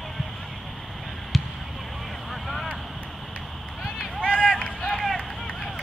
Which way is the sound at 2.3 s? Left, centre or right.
Centre.